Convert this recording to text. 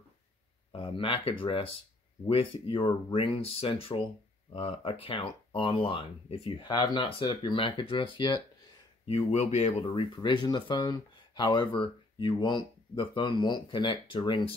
MAC address with your RingCentral account online. If you have not set up your MAC address yet, you will be able to reprovision the phone. However, the phone won't connect to Ring.